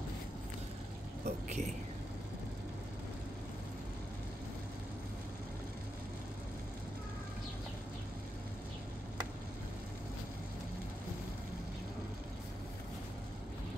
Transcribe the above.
Okay.